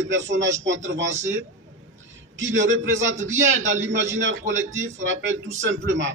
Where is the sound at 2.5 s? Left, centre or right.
Right.